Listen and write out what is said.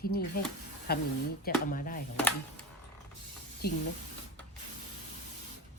ที่นี่ให้ทำอย่างนี้จะเอามาได้เหรอวะ จริงเนาะ